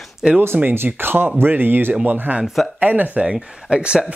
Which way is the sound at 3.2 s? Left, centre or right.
Centre.